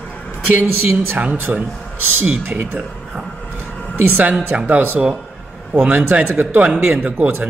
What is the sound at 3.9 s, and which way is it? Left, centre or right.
Speech, right.